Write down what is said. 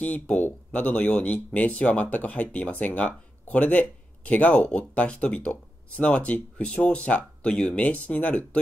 People などのように名詞は全く入っていませんが、これで怪我を負った人々、すなわち負傷者という名詞になると。